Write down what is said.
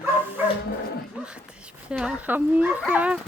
Ах ти ж бляха, муха.